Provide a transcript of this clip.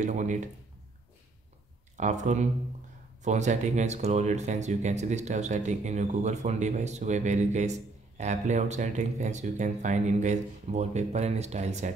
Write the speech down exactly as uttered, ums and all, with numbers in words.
On it. After phone setting and scroll it friends, you can see this type of setting in your Google phone device. So where is guys app layout setting friends, you can find in guys wallpaper and style setting.